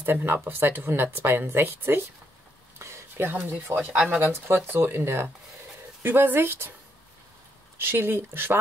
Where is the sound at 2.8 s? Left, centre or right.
Right.